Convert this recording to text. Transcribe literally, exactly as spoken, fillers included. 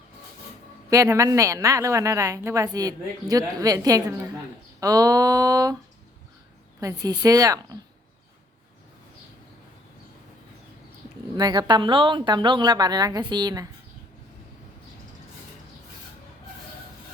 เปลี่ยนให้มันแน่นนะหรือว่าอะไรหรือว่าสิหยุดเว้นเพียงเท่านั้นโอ้ เพิ่นสิเชื่อม นั่นก็ตำลงตำลงแล้วบาดในรังกะซีนะ